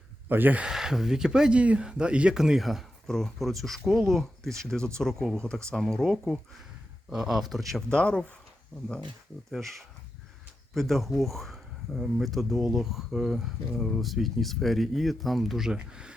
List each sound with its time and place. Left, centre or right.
0.3 s speech: right
0.6 s speech: centre
7.1 s speech: centre
7.9 s speech: centre
8.7 s speech: centre
10.8 s speech: centre